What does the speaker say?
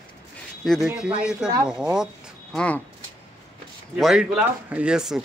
ये देखिए, ये तो बहुत, हाँ, वाइट गुलाब। यस।